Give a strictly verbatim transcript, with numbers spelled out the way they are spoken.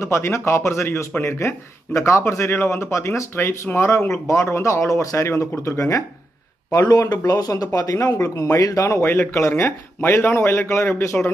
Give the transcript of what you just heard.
பார்த்தீங்கன்னா காப்பர் சரி யூஸ் பண்ணியிருக்கு. இந்த காப்பர் சரியில் வந்து பார்த்தீங்கன்னா ஸ்ட்ரைப்ஸ் மாதிரி உங்களுக்கு பார்டர் வந்து all over saree வந்து கொடுத்துருக்காங்க. பல்லு அண்டு ப்ளவுஸ் வந்து பார்த்தீங்கன்னா உங்களுக்கு மைல்டான ஒயலட் கலருங்க. மைல்டான ஒயலட் கலர் எப்படி சொல்கிறேன்னா.